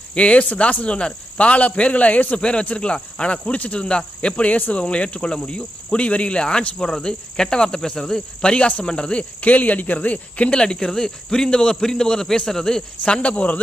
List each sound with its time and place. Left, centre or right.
0.1 s cricket: left
9.4 s speech: left; by 12.8 s centre
13.0 s cricket: left